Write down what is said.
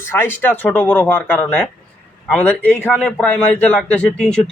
সাইজটা ছোট বড় হওয়ার কারণে আমাদের এইখানে প্রাইমারিতে লাগতেছে 300।